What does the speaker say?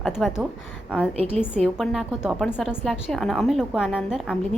અથવા તો એકલી સેવ પણ નાખો તો પણ સરસ લાગશે. અને અમે લોકો આના અંદર આંબલીની